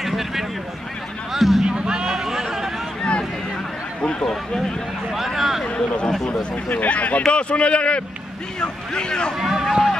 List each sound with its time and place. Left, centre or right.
0.0 s a sound: centre
1.3 s music: centre
1.7 s a sound: right
3.0 s a sound: left
4.0 s speech: centre
5.1 s speech: centre
5.8 s speech: left
6.5 s speech: left
9.4 s speech: centre